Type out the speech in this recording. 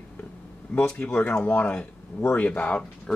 Most people are going to want to worry about.